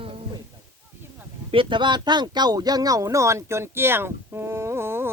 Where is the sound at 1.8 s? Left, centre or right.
Right.